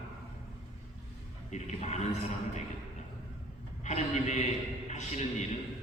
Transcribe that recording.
이렇게 많은 사람을 먹였다. 하느님의 하시는 일은.